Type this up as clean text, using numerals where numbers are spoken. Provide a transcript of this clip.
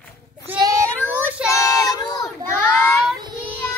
Sheru Sheru, don't be.